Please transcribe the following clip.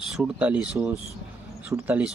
4700.